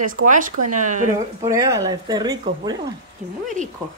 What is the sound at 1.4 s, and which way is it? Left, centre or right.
Speech, centre.